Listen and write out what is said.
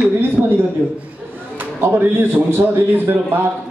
Release पनि गर्ने हो? अब रिलिज हुन्छ, रिलिज मेरो माघ।